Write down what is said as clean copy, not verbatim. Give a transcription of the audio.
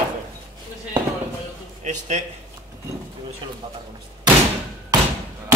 Este, yo creo que suelo empatar con este.